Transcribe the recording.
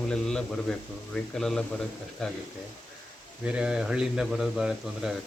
ಮೂಲೆಯಲ್ಲೆಲ್ಲ ಬರಬೇಕು, ವೆಹಿಕಲೆಲ್ಲ ಬರೋದು ಕಷ್ಟ ಆಗುತ್ತೆ. ಬೇರೆ ಹಳ್ಳಿಯಿಂದ ಬರೋದು ಭಾಳ ತೊಂದರೆ ಆಗುತ್ತೆ.